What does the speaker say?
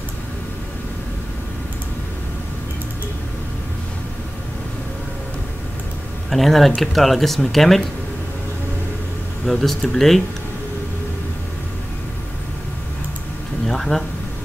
أنا هنا ركبته على جسم كامل. لو دوست play، ثانية واحدة.